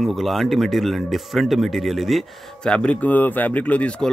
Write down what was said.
ఒకలాంటి మెటీరియల్ అండి, different material ఇది. ఫ్యాబ్రిక్లో తీసుకోవాలి.